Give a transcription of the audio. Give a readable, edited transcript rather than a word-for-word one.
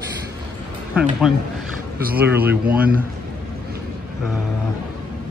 There's literally one.